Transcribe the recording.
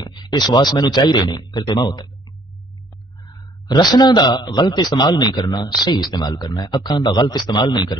ایہہ سواس مینوں چاہیدے نیں، فیر تے موت ہے۔ رسنا دا غلط استعمال نہیں کرنا، صحیح استعمال کرنا ہے۔ اکھاں دا غلط استعمال نہیں کرنا۔